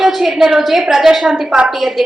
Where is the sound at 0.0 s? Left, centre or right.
Centre.